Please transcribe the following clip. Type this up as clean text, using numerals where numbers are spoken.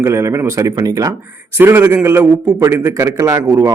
எல்லாமே நம்ம சரி பண்ணிக்கலாம். சிறுநீரகங்களில் உப்பு படிந்து கற்களாக உருவாகும்.